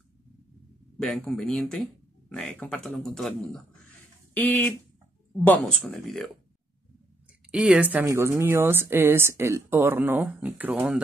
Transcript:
vean conveniente. Compártanlo con todo el mundo. Y vamos con el video. Y este, amigos míos, es el horno microondas.